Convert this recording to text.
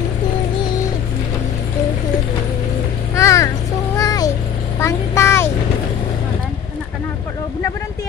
Ah, sungai, pantai. Kena knalpot lo. Bunda berhenti.